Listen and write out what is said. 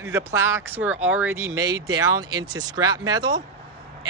The plaques were already made down into scrap metal.